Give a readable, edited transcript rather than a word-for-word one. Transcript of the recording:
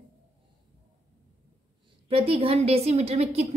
प्रति घन डेसीमीटर में कितने